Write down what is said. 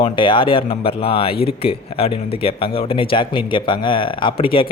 உன்ட்ட யார் யார் நம்பர்லாம் இருக்குது அப்படின்னு வந்து கேட்பாங்க. உடனே ஜாக்லின் கேட்பாங்க, அப்படி கேட்க.